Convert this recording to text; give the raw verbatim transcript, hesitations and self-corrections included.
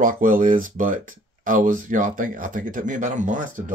Rockwell is, but I was, you know, I think I think it took me about a month to